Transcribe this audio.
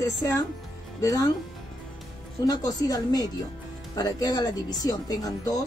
Desean, le dan una cosida al medio para que haga la división, tengan dos.